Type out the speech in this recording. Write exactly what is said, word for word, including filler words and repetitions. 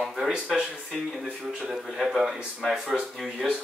One very special thing in the future that will happen is my first New Year's.